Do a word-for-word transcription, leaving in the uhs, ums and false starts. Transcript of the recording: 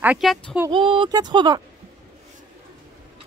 À quatre euros quatre-vingts.